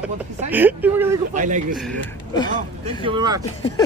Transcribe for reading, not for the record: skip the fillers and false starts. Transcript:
What he say? I like this. Oh, thank you very much.